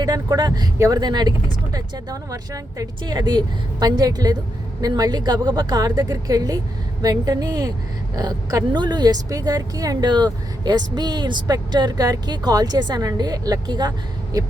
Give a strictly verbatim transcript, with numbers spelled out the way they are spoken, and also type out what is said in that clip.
చేయడానికి కూడా ఎవరిదైనా అడిగి తీసుకుంటే వచ్చేద్దామని వర్షానికి తడిచి అది పని చేయట్లేదు. నేను మళ్ళీ గబగబా కార్ దగ్గరికి వెళ్ళి వెంటనే ఆ, కర్నూలు ఎస్పీ గారికి and SB inspector గారికి కాల్ చేశానండి. లక్కీగా.